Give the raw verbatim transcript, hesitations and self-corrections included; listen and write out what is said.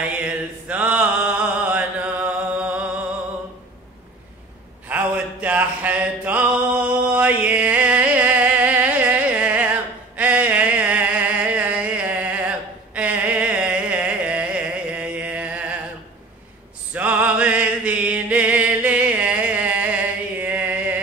الثانو هاو التحتوي. صغر.